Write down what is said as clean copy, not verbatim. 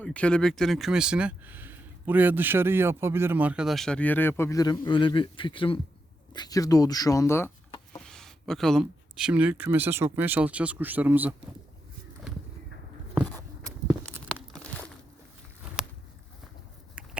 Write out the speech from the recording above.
Kelebeklerin kümesini buraya dışarı yapabilirim arkadaşlar. Yere yapabilirim. Öyle bir fikir doğdu şu anda. Bakalım. Şimdi kümese sokmaya çalışacağız kuşlarımızı.